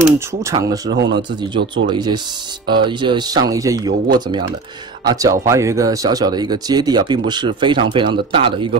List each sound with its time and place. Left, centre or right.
0.3 s speech: centre
0.9 s speech: right
1.9 s speech: centre